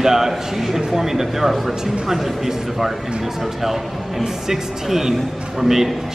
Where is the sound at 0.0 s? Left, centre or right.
Centre.